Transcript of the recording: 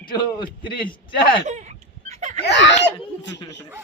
2 3 start.